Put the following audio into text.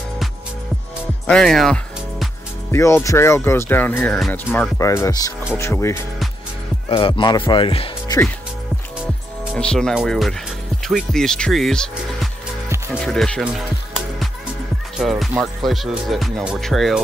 But anyhow, the old trail goes down here and it's marked by this culturally modified tree. And so now we would tweak these trees in tradition to mark places that, you know, were trails.